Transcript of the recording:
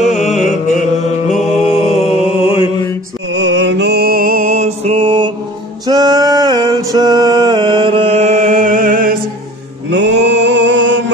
Pe noi, nostru cel ceresc,